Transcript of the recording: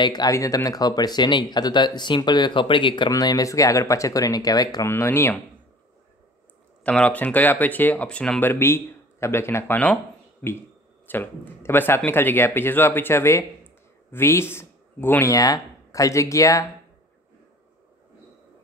આવી રીતે તમને ખબર પડશે નહીં. આ તો સિમ્પલ ખબર પડે કે ક્રમનો નિયમ શું કે આગળ પાછળ કરો એને કહેવાય ક્રમનો નિયમ. તમારો ઓપ્શન કયો આપ્યો છે? Option number બી. આપણે લખી નાખવાનો બી. ચલો, ત્યારબાદ સાતમી ખાલી જગ્યા આપી છે. શું આપી છે હવે? 20 ગુણ્યા ખાલી જગ્યા.